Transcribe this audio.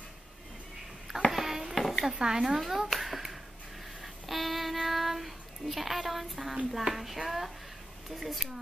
Okay, this is the final look, and you can add on some blusher. This is from